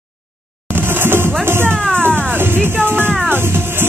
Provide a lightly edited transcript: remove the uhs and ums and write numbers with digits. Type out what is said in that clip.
What's up? Nico Lounge.